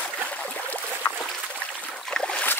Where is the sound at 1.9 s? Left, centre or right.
Centre.